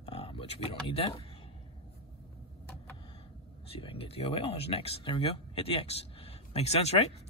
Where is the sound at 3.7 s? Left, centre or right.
Left.